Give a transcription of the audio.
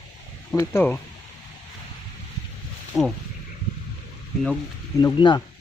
Ito. Oh. Hinog, hinog na.